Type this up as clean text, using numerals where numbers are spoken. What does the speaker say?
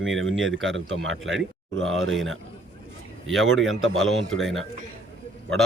Revenue అధికారులతో మాట్లాడి ఆరైనా ఎవడు ఎంత బలవంతుడైనా.